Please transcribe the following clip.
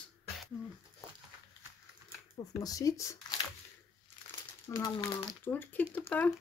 Ich hoffe, man sieht's. Dann haben wir ein Toolkit dabei.